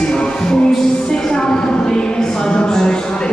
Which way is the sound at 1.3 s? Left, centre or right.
Left.